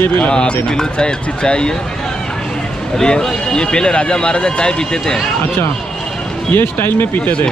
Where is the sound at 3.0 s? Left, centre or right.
Left.